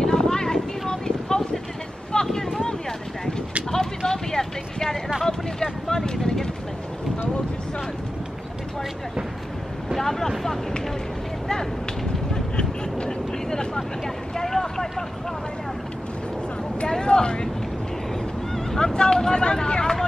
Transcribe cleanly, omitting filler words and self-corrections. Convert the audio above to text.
You know why? I seen all these posters in his fucking room the other day. I hope he's over here so he can get it. And I hope when he gets money, he's gonna give it to me. How old's your son? He'll be 23. Yeah, I'm gonna fucking kill you. See, it's them. He's gonna fucking get it. Get it off my fucking car right now. Get it off. I'm telling her right now. I want.